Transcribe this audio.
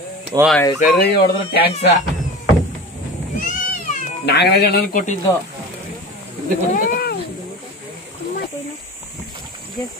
ಓ ಸರಿಯಾಗಿ ಹೊಡೆದ್ರು thanks. Nagaraj ಅಣ್ಣನ್ ಕೊಟ್ಟಿದ್ದು.